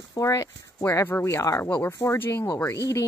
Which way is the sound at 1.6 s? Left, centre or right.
Left.